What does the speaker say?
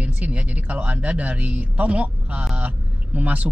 Bensin ya. Jadi kalau Anda dari Tomo memasuki